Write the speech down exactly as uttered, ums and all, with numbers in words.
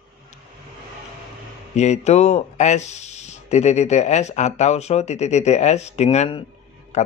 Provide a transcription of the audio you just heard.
yaitu S titik titik S atau so titik titik S dengan.